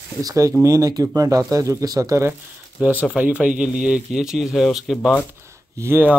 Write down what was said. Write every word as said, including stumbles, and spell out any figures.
इसका एक main equipment आता है जो कि सकर है, जो है सफाई वफाई के लिए एक ये चीज़ है। उसके बाद ये।